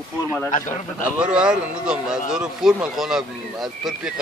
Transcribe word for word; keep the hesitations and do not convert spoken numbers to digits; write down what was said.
Formalar. Amaro her nizam ez zor formal xona ez pir.